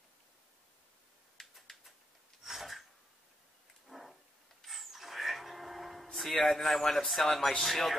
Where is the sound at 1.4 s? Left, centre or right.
Centre.